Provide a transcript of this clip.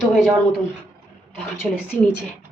হয়ে যাওয়ার মতন। তো এখন চলে এসেছি নিচে।